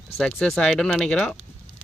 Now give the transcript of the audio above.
Success ஆகிடும்னு நினைக்கிறோம்.